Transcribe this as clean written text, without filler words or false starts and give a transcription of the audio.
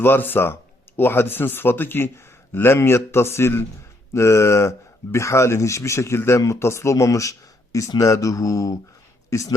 Varsa o hadisin sıfatı ki lem yettasil bihalin, hiçbir şekilde muttasıl olmamış isnaduhu.